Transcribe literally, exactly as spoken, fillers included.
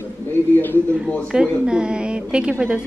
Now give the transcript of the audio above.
Maybe a little more Good square night. Thank you for those.